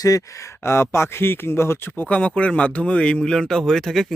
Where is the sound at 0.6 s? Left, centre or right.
Left.